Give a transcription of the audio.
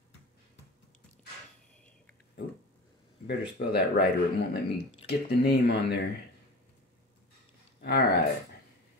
Oh, better spell that right or it won't let me get the name on there. Alright.